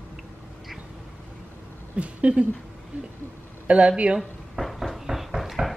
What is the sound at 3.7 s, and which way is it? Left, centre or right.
Speech, right.